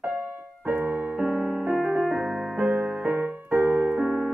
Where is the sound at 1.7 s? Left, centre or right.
Centre.